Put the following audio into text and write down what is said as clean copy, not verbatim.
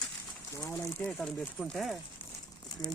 మామూలు అయితే ఇక్కడ పెట్టుకుంటే.